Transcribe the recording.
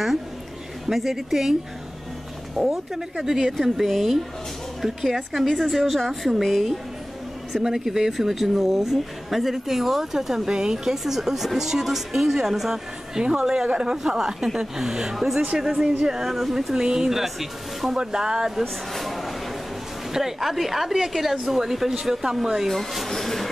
Mas ele tem outra mercadoria também, porque as camisas eu já filmei. Semana que vem eu filmo de novo. Mas ele tem outra também, que é esses os vestidos indianos, ó. Me enrolei agora pra falar. Os vestidos indianos, muito lindos, com bordados. Peraí, abre aquele azul ali pra gente ver o tamanho.